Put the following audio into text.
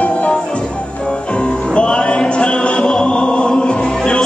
Why tell them all?